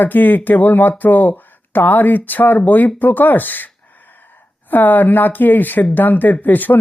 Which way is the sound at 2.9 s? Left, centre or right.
Left.